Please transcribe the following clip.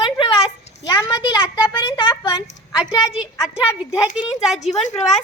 प्रवास यामधील आतापर्यंत आपण 18 विद्यार्थिनींचा जीवन प्रवास.